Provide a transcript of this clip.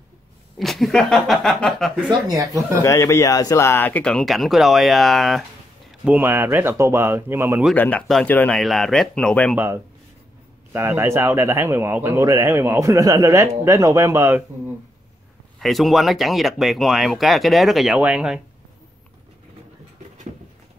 Shop nhạc luôn. Ok, vậy bây giờ sẽ là cái cận cảnh của đôi Puma Red October, nhưng mà mình quyết định đặt tên cho đôi này là Red November. Tại sao đây là tháng 11, mình mua đây là tháng 11 nên là Red November. Thì xung quanh nó chẳng gì đặc biệt ngoài một cái là cái đế rất là dạ quang thôi.